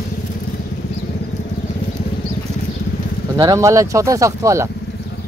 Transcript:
तो नरम वाला अच्छा होता है, सख्त वाला?